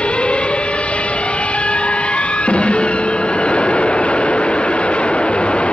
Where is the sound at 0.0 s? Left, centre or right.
Left.